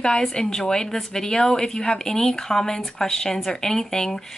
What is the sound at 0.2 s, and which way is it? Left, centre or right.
Speech, centre.